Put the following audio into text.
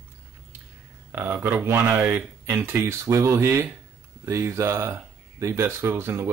I've got a 10 NT swivel here. These are the best swivels in the world.